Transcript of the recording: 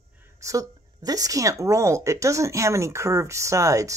So this can't roll. It doesn't have any curved sides.